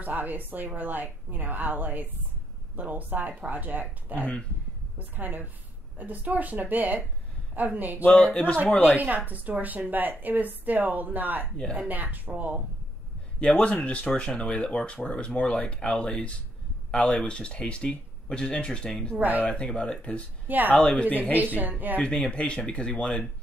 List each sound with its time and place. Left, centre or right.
0.0 s a woman's voice: right
8.1 s speech: centre
8.9 s a woman's voice: right
13.4 s speech: left
19.1 s a woman's voice: right
19.4 s speech: left
20.4 s speech: right
20.7 s speech: left
21.5 s a woman's voice: right
22.0 s speech: centre